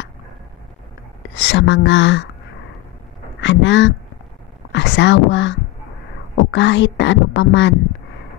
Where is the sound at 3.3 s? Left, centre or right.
Left.